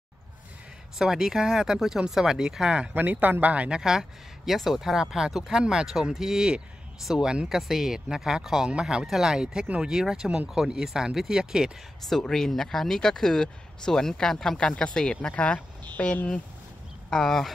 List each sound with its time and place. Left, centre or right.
0.9 s speech: centre
2.9 s speech: right
3.8 s speech: centre
9.0 s speech: centre
12.1 s speech: centre; by 16.2 s left
17.1 s speech: centre